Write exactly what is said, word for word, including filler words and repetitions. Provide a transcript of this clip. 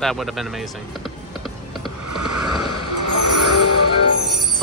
That would have been amazing.